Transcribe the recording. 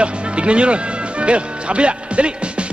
Tignan niyo ron. Kayo, sa kabila. Dali!